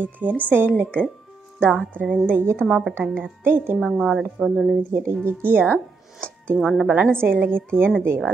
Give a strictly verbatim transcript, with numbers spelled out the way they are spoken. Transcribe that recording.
තියෙන සේල් එක දාහතර වෙනිදා ඊයේ තමා පටන් ගත්තේ. ඉතින් මං ඔයාලට පොරොන්දු වුණු විදිහට ඊයේ ගියා. ඉතින් ඔන්න බලන්න සේල් එකේ තියෙන දේවල්.